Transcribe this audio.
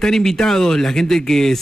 Están invitados la gente que